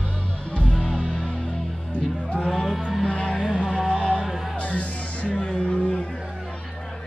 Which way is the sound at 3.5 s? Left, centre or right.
Right.